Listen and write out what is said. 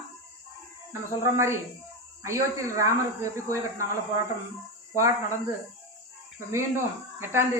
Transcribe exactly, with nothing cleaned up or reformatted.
நம்ம சொல்கிற மாதிரி அயோத்தியில் ராமருக்கு எப்படி கோயில் கட்டினாங்களோ, போராட்டம் போராட்டம் நடந்து இப்போ மீண்டும் எட்டாம் தேதி.